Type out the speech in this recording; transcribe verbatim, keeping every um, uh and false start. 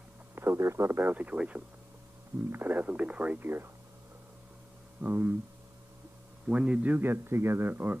So there's not a band situation, Hmm. and it hasn't been for eight years. Um, when you do get together, or.